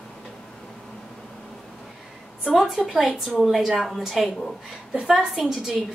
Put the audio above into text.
So once your plates are all laid out on the table, the first thing to do